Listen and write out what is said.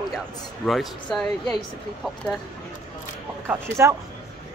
Guns. Right. So yeah, you simply pop the cartridges out.